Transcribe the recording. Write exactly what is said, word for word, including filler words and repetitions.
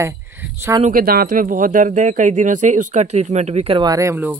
शानू के दांत में बहुत दर्द है, कई दिनों से उसका ट्रीटमेंट भी करवा रहे हैं हम लोग।